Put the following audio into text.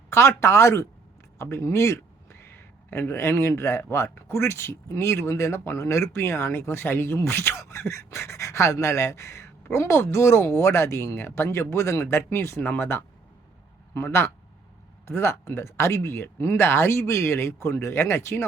காட்டாறு அப்படி நீர் என்கின்ற வாட் குளிர்ச்சி நீர் வந்து என்ன பண்ணும்? நெருப்பையும் அணைக்கும், சளியும் பிடிக்கும். அதனால் ரொம்ப தூரம் ஓடாதீங்க. பஞ்சபூதங்கள், that means நம்ம தான், நம்ம தான். அதுதான் அந்த அறிவியல். இந்த அறிவியலை கொண்டு எங்க சீனா.